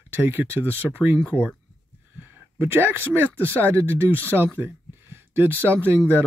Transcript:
take it to the Supreme Court. But Jack Smith decided to do something, did something that